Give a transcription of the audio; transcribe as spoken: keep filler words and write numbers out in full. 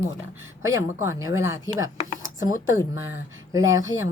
หมดอะเพราะอย่างเมื่อก่อนเนี้ยเวลาที่แบบสมมติตื่นมาแล้วถ้ายัง